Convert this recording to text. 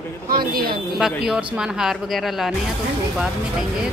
हाँ जी, हाँ जी। बाकी और सामान हार वगैरह लाने हैं तो उसको बाद में लेंगे।